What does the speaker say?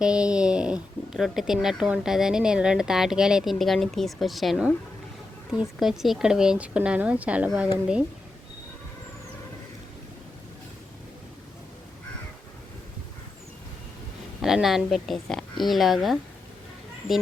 రొట్టె తిన్నట్టు ఉంటుందని నేను 2 తాటికాయలు అయితే ఇంటికాడ నుంచి తీసుకొచ్చాను. తీసుకొచ్చి ఇక్కడ వేయించుకున్నాను. చాలా బాగుంది. అలా నానబెట్టేసా. ఈలోగా.